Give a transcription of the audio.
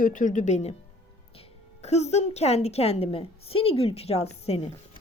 Götürdü beni. Kızdım kendi kendime. Seni Gülkiraz seni.